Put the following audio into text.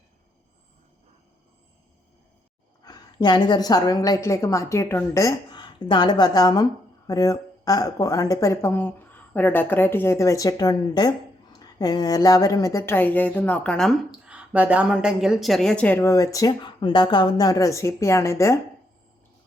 ഞാനിതൊരു സർവിങ് പ്ലേറ്റിലേക്ക് മാറ്റിയിട്ടുണ്ട്. 4 ബദാമും ഒരു അണ്ടിപ്പരിപ്പും ഒരു ഡെക്കറേറ്റ് ചെയ്ത് വെച്ചിട്ടുണ്ട്. എല്ലാവരും ഇത് ട്രൈ ചെയ്ത് നോക്കണം. ബദാമുണ്ടെങ്കിൽ ചെറിയ ചേരുവ വെച്ച് ഉണ്ടാക്കാവുന്ന ഒരു റെസിപ്പിയാണിത്.